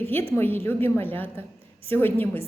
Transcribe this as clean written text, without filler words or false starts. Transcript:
Привіт, мої любі малята! Сьогодні ми з